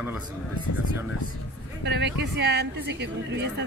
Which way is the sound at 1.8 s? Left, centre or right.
Right.